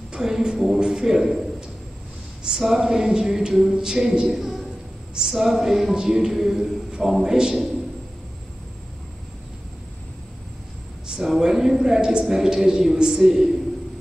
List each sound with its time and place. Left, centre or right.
0.1 s a man's voice: centre
2.4 s a woman's voice: centre
11.1 s a woman's voice: centre